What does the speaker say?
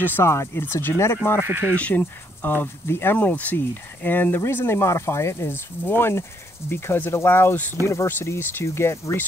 Sod. It's a genetic modification of the emerald seed. And the reason they modify it is, one, because it allows universities to get research.